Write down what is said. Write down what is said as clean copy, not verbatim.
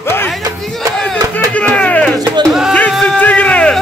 Айде, тигре! Айде, тигре! Ти си тигре!